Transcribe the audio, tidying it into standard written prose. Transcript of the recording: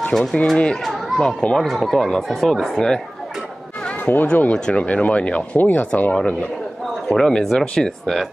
基本的にまあ困ることはなさそうですね。搭乗口の目の前には本屋さんがあるんだ。これは珍しいですね。